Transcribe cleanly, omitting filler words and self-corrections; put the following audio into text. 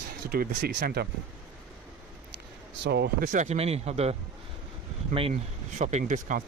To do with the city centre. So this is actually many of the main shopping discounts.